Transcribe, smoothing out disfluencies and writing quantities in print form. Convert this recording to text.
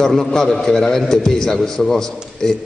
Torno qua perché veramente pesa questo coso e.